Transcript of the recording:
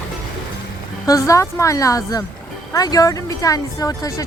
Hızlı atman lazım. Ha, gördüm bir tanesini o taşa.